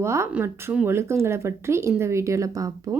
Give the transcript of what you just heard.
மற்றும் ஒழுக்கங்களை பற்றி இந்த வீடியோவில் பார்ப்போம்.